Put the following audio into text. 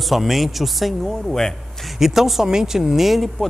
Somente o Senhor o é. E tão somente nele podemos.